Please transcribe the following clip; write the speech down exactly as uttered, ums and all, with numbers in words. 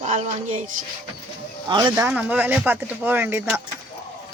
பால் வாங்கியாயிடுச்சு. அவ்வளோதான், நம்ம வேலையை பார்த்துட்டு போக வேண்டியதுதான்.